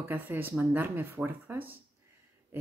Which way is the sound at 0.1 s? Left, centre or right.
Right.